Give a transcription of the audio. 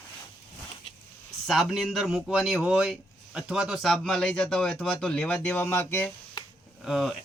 સાબની અંદર મૂકવાની હોય અથવા તો સાબમાં લઈ જતા હોય અથવા તો લેવા દેવામાં કે.